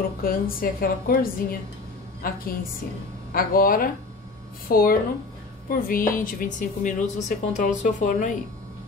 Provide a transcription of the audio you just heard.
Crocância, aquela corzinha aqui em cima. Agora, forno por 20, 25 minutos, você controla o seu forno aí.